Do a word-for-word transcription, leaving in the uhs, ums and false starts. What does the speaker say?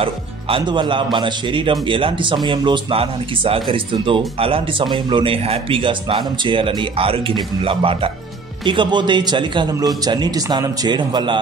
అందువల్ల మన శరీరం ఎలాంటి సమయంలో స్నానానికి సహకరిస్తుందో అలాంటి సమయంలోనే హ్యాపీగా స్నానం చేయాలని ఆరోగ్య నిపుణుల మాట. ఇకపోతే చలికాలంలో చన్నీటి స్నానం చేయడం వల్ల